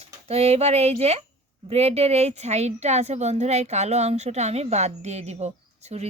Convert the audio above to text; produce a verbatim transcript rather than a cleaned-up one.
তো এবার এই যে ব্রেডের এই সাইডটা আছে বন্ধুরা, এই কালো অংশটা আমি বাদ দিয়ে দিব ছুরি।